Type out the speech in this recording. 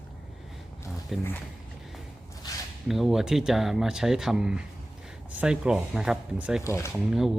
เป็น เนื้อวัวที่จะมาใช้ทำ ไส้กรอกนะครับ เป็นไส้กรอกของเนื้อวัว